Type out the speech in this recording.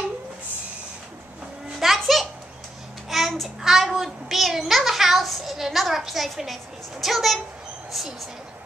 And that's it. And I will be in another house in another episode for Nathan News. Until then, see you soon.